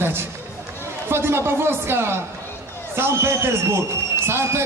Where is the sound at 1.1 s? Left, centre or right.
Right.